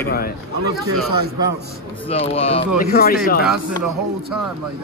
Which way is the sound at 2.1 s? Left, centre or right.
Centre.